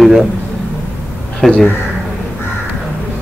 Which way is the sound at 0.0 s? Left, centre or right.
Centre.